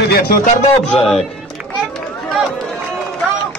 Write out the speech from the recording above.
Wieczór Tarnobrzeg.